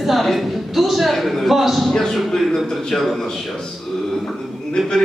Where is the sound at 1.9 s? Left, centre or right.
Centre.